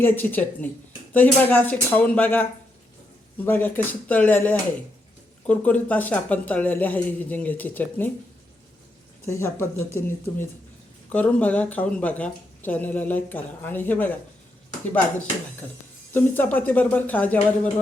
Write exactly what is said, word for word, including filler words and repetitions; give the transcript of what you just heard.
झिंग्याची चटणी. तर ही बघा, अशी खाऊन बघा, बघा कशी तळलेले आहे, कुरकुरीत अशी आपण तळलेले आहे ही झिंग्याची चटणी. तर ह्या पद्धतीने तुम्ही करून बघा, खाऊन बघा, चॅनलला लाईक करा. आणि हे बघा, ही बाजरीची भाकर तुम्ही चपातीबरोबर खा, ज्वारीबरोबर.